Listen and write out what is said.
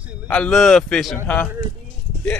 I love fishing, huh? Yeah.